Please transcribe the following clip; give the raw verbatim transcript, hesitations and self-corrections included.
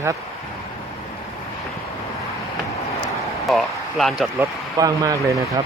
ครับ ก็ลานจอดรถกว้างมากเลยนะครับ